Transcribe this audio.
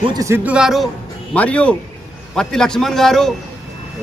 కూచి సిద్ధు గారు మరియు పత్తి లక్ష్మణ్ గారు.